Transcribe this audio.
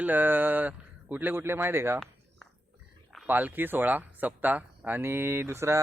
कुठले कुठले माहिती आहे का? पालखी सोहळा सप्ताह आणि दुसरा.